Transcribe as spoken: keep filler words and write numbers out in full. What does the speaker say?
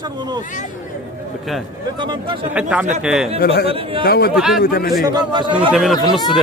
بكام؟ الحتة عامله كام؟ دوت ب اتنين وتمانين. اتنين وتمانين في النص ده.